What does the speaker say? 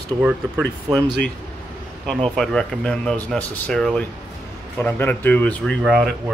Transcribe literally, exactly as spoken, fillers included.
To work. They're pretty flimsy. Don't know if I'd recommend those necessarily. What I'm gonna do is reroute it where